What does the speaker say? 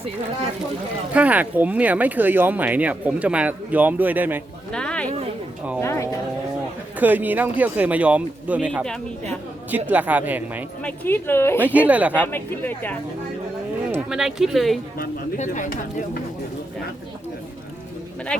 ถ้าหากผมเนี่ยไม่เคยย้อมไหมเนี่ย ผมจะมาย้อมด้วยได้ไหม ได้ อ๋อเคยมีนักท่องเที่ยวเคยมาย้อมด้วยไหมครับ มีจ้ะมีจ้ะ คิดราคาแพงไหม ไม่คิดเลย ไม่คิดเลยเหรอครับ ไม่คิดเลยจ้ะ อืม ไม่ได้คิดเลยไม่ได้